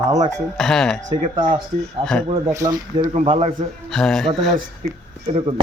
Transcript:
ভালো লাগছে। হ্যাঁ। সেক্ষেত্রে আসছি, আসার পরে দেখলাম যেরকম ভালো লাগছে, গতকাল ঠিক এরকম।